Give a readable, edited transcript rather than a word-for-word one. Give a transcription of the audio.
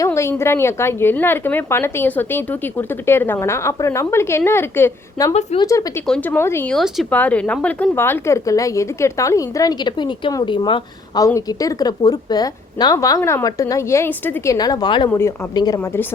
உங்க இந்திராணி அக்கா எல்லாருக்குமே பணத்தையும் சொத்தையும் தூக்கி கொடுத்துக்கிட்டே இருந்தாங்கன்னா அப்புறம் நம்மளுக்கு என்ன இருக்கு? நம்ம ஃப்யூச்சர் பற்றி கொஞ்சமாவது யோசிச்சு பாரு. நம்மளுக்குன்னு வாழ்க்கை இருக்குல்ல, எதுக்கு எடுத்தாலும் இந்திராணி கிட்ட போய் நிற்க முடியுமா? அவங்க கிட்ட இருக்கிற பொறுப்பை நான் வாங்கினா மட்டும்தான் என் இஷ்டத்துக்கு என்னால் வாழ முடியும் அப்படிங்கிற மாதிரி.